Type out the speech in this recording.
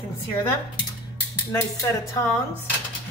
You can hear them. Nice set of tongs.